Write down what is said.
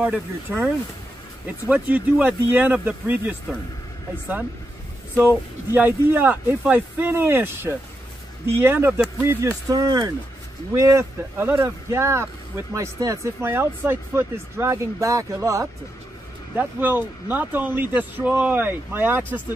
Part of your turn, it's what you do at the end of the previous turn. Hey, son. So the idea, if I finish the end of the previous turn with a lot of gap with my stance, if my outside foot is dragging back a lot, that will not only destroy my access to